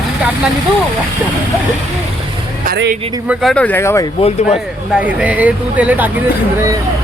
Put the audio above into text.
काटणार नाही तू. अरे, एडिटिंग में कट हो जाएगा भाई, बोल तू बस. नाही रे, तू त्याला टाकी देशील रे.